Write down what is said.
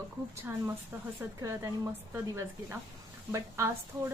खूप छान, मस्त हसत खेळत आणि मस्त दिवस गेला. बट आज थोडं.